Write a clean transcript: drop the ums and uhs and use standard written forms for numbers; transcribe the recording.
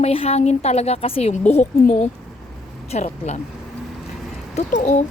May hangin talaga kasi yung buhok mo. Charot lang. Totoo.